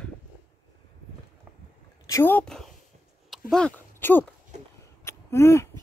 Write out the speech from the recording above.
Çöp. Baq, çöp.